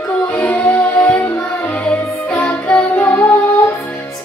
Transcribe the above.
Tylko jedna jest taka noc.